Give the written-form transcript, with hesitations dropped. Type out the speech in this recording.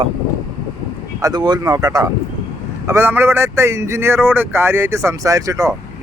അതുപോലെ നോക്കട്ടോ. അപ്പോൾ നമ്മളിവിടുത്തെ എഞ്ചിനീയറോട് കാര്യമായിട്ട് സംസാരിച്ചിട്ടോ.